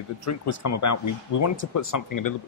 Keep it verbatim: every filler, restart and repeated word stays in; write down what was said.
The drink was come about, we, we wanted to put something a little bit